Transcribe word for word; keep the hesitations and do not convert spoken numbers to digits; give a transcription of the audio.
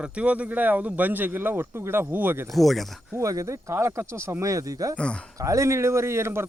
ಪ್ರತಿಯೊಂದು ಗಿಡ ಯಾವುದು ಬಂಜಾಗಿಲ್ಲ, ಒಟ್ಟು ಗಿಡ ಹೂ ಆಗಿದೆ. ಹೂ ಆಗ್ಯದ. ಹೂ ಆಗಿದೆ. ಕಾಳು ಕಚ್ಚೋ ಸಮಯ ಅದೀಗ. ಕಾಳಿನ ಇಳುವರಿ ಏನು ಬರ್ತದೆ?